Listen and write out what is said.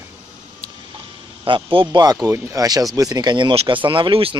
По баку, сейчас быстренько немножко остановлюсь.